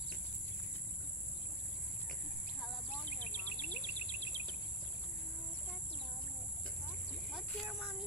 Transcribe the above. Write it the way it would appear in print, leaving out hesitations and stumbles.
Is Kalabaw your mommy? No, that's mommy. Huh? What's your mommy?